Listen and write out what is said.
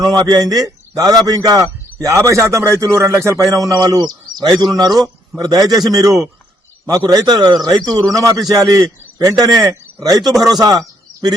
రుణమాఫీ అయింది. దాదాపు ఇంకా 50% రైతులు 2 లక్షల పైన ఉన్న వాళ్ళు రైతులు ఉన్నారు. మరి దయచేసి మీరు మాకు రైతు రుణమాఫీ చేయాలి. వెంటనే రైతు భరోసా మీరు.